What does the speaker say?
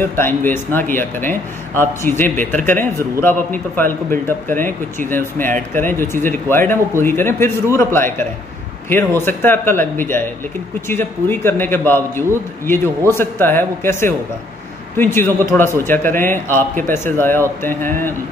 Time waste ना किया करें, आप चीज़ें बेहतर करें, ज़रूर आप अपनी प्रोफाइल को बिल्डअप करें, कुछ चीज़ें उसमें ऐड करें, जो चीज़ें रिक्वायर्ड हैं वो पूरी करें, फिर ज़रूर अप्लाई करें, फिर हो सकता है आपका लग भी जाए। लेकिन कुछ चीज़ें पूरी करने के बावजूद ये जो हो सकता है वो कैसे होगा, तो इन चीज़ों को थोड़ा सोचा करें। आपके पैसे ज़ाया होते हैं।